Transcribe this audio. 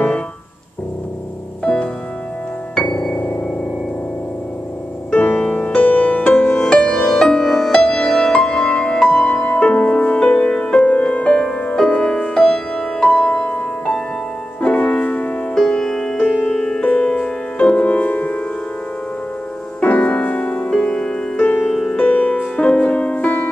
(no speech)